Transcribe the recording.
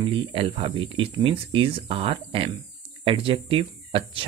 Alphabet, it means is, are, am. Adjective अच्छा।